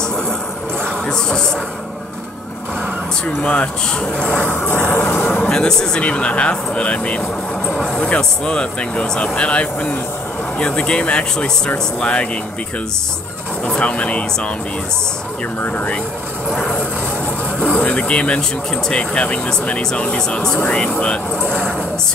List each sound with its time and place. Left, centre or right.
0.8 s music: centre
3.3 s speech: left
5.5 s speech: centre
13.7 s speech: left
16.5 s speech: centre